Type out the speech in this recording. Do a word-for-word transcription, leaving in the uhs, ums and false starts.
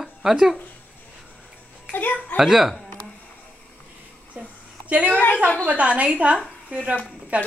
आजा आजा। चलिए, वही बस आपको बताना ही था, फिर अब कर।